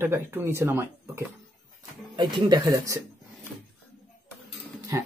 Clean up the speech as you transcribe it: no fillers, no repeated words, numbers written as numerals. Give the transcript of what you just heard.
একটু নিচে নামাই, ওকে, I think দেখা যাচ্ছে। হ্যাঁ।